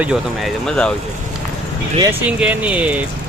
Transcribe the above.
જો તમે આજે મજા આવશે. ડ્રેસિંગ એની.